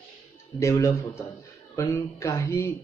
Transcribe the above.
Develop होतात. पण काही.